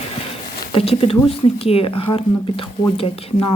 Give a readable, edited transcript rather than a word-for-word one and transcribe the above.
Такі підгузники гарно підходять на